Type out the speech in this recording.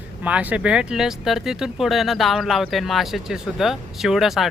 मासे भेटलेच तर तिथून पुढे ना दावण लावते माशाचे सुद्धा शिवड्यासाठी.